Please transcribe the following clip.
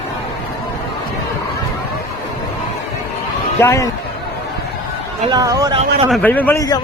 ક્યાં? અલા, ઓર અમારા ભાઈ મળી ગયા.